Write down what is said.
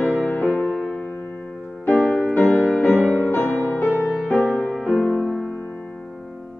(no speech)